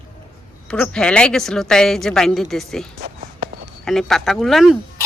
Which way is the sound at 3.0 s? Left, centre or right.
Right.